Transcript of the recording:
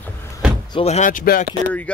So the hatchback here, you got